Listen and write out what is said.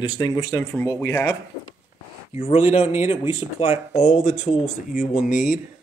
Distinguish them from what we have. You really don't need it. We supply all the tools that you will need.